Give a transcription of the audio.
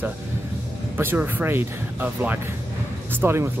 But you're afraid of like starting with